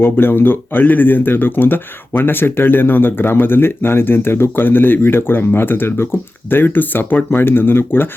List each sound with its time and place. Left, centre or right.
0.0 s speech: left